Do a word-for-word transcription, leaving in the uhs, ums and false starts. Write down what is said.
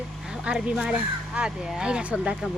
അറബിമാല. അതെ. അതിനാ സ്വന്താക്കാൻ.